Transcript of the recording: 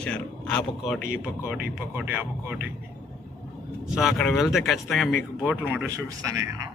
ఆ పక్క ఒకటి, ఈ పక్క ఒకటి, ఈ పక్క ఒకటి, ఆ పక్క ఒకటి. సో అక్కడ వెళ్తే ఖచ్చితంగా మీకు బోట్లు మటుకు చూపిస్తాను నేను.